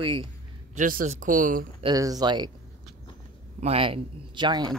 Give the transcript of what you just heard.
Just as cool as like my giant.